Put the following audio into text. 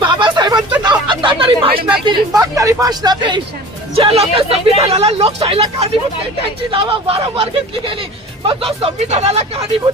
बाबासाहेबांचं नाव आता तरी भाषणात येईल, मग तरी भाषणात येईल. ज्या लोक संविधानाला, लोकशाहीला कारणीभूत नाही, त्यांची नावं वारंवार घेतली गेली. मग जो संविधानाला कारणीभूत.